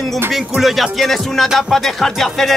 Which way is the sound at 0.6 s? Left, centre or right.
Centre.